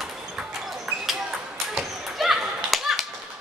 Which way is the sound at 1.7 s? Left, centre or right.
Centre.